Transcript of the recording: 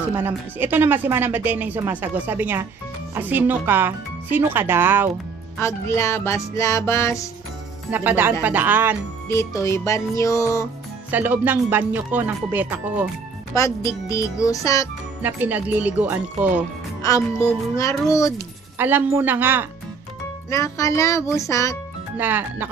Si Manang, ito naman si Manang Badena yung sumasagot. Sabi niya, sino ka? Sino ka daw? Aglabas-labas. Napadaan-padaan. Dito'y banyo. Sa loob ng banyo ko, ng kubeta ko. Pagdigdigusak. Na pinagliliguan ko. Amom nga rod. Alam mo na nga. Nakalabusak. Na.